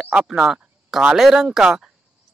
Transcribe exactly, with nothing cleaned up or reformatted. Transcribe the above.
अपना काले रंग का।